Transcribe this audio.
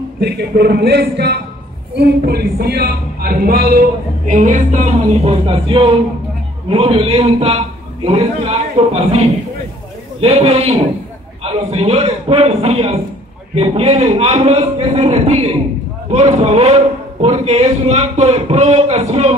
De que permanezca un policía armado en esta manifestación no violenta, en este acto pacífico. Le pedimos a los señores policías que tienen armas que se retiren, por favor, porque es un acto de provocación.